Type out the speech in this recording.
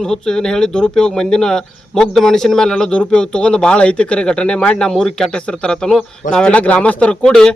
ಹುಚ್ಚು ಇದನ್ನ ಹೇಳಿ ದುರುಪಯೋಗ, ಮಂದಿನ ಮುಗ್ಧ ಮನುಷ್ಯನ ಮೇಲೆಲ್ಲ ದುರುಪಯೋಗ ತಗೊಂಡು ಭಾಳ ಐತಿಕರ ಘಟನೆ ಮಾಡಿ ನಮ್ಮ ಊರಿಗೆ ಕೆಟ್ಟ ಹೆಸರು ತರತನು. ನಾವೆಲ್ಲ ಗ್ರಾಮಸ್ಥರು ಕೂಡಿ.